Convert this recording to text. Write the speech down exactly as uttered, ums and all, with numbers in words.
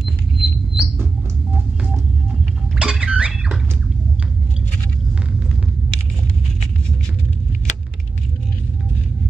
(no speech)